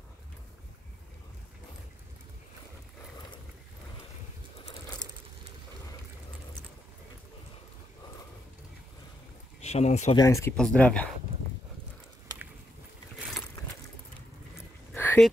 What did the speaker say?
Szaman słowiański pozdrawia.